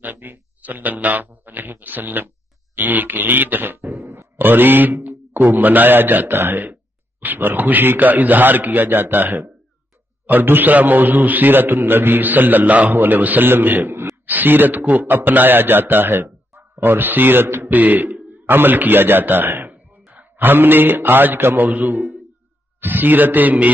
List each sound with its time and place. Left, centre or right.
0.0 s a man's voice: right